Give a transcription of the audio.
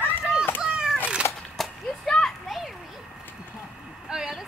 I shot Larry! You shot Larry? Oh yeah, this.